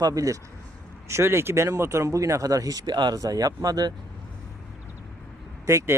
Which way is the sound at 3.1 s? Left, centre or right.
Right.